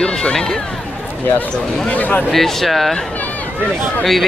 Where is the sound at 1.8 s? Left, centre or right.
Left.